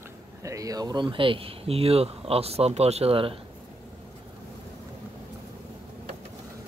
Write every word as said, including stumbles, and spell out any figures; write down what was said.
Hey yavrum hey. Yiyor aslan parçaları.